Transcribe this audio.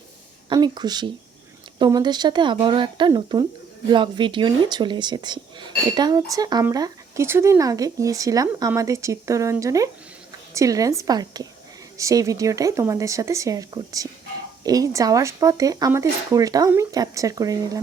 আমি খুশি। তোমাদের সাথে আবারও একটা নতুন ব্লগ ভিডিও নিয়ে চলে এসেছি। এটা হচ্ছে আমরা কিছুদিন আগে গিয়েছিলাম আমাদের চিত্তরঞ্জনের চিলড্রেন্স পার্কে, সেই ভিডিওটাই তোমাদের সাথে শেয়ার করছি। এই যাওয়ার পথে আমাদের স্কুলটাও আমি ক্যাপচার করে নিলাম।